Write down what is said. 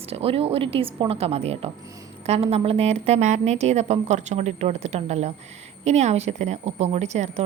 ഒരു ടീസ്പൂണൊക്കെ മതി കേട്ടോ. കാരണം നമ്മൾ നേരത്തെ മാരിനേറ്റ് ചെയ്തപ്പം കുറച്ചും കൂടി ഇട്ട് കൊടുത്തിട്ടുണ്ടല്ലോ. ഇനി ആവശ്യത്തിന് ഉപ്പും കൂടി ചേർത്ത്.